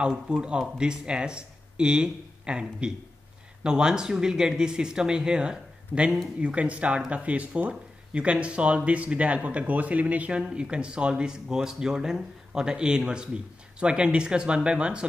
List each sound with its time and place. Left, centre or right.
0.3 s speech: centre